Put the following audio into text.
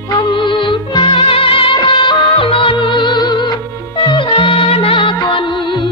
ធំស្នេហ៍រលន់ទៅអនាគត។